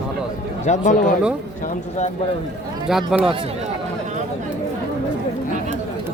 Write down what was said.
জাত ভালো। ভালো। একবারে। জাত ভালো আছে।